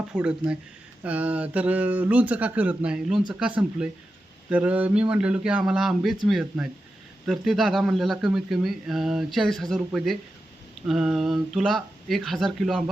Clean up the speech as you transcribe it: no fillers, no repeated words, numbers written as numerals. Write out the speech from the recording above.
फोडत नाही, तर लोणचं का करत नाही, लोणचं का संपलं आहे? तर मी म्हणलेलो की आम्हाला आंबेच मिळत नाहीत. तर ते दादा म्हणलेला कमीत कमी 40,000 रुपये दे, तुला 1000 किलो आंबा.